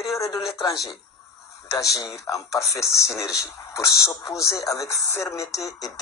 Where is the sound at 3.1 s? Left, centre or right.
Left.